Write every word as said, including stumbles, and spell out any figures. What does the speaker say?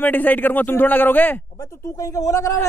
मैं डिसाइड करूंगा, तुम थोड़ा करोगे। अबे तो तू कहीं का बोला करा।